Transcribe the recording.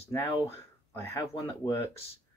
Now I have one that works.